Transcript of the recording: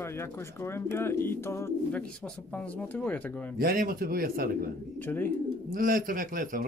Jakość gołębia i to, w jaki sposób pan zmotywuje te gołębie. Ja nie motywuję wcale gołębi. Czyli? No lecą jak lecą.